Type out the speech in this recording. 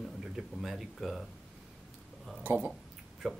Under diplomatic cover.